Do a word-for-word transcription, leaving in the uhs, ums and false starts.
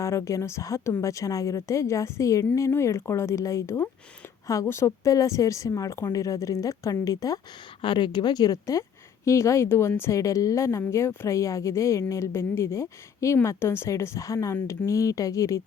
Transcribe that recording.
ಆರೋಗ್ಯನೂ ಸಹ ತುಂಬ ಚೆನ್ನಾಗಿರುತ್ತೆ. ಜಾಸ್ತಿ ಎಣ್ಣೆನೂ ಎಳ್ಕೊಳ್ಳೋದಿಲ್ಲ ಇದು. ಹಾಗೂ ಸೊಪ್ಪೆಲ್ಲ ಸೇರಿಸಿ ಮಾಡ್ಕೊಂಡಿರೋದ್ರಿಂದ ಖಂಡಿತ ಆರೋಗ್ಯವಾಗಿರುತ್ತೆ. ಈಗ ಇದು ಒಂದು ಸೈಡೆಲ್ಲ ನಮಗೆ ಫ್ರೈ ಆಗಿದೆ, ಎಣ್ಣೆಯಲ್ಲಿ ಬೆಂದಿದೆ. ಈಗ ಮತ್ತೊಂದು ಸೈಡು ಸಹ ನಾನು ನೀಟಾಗಿ ಈ ರೀತಿ.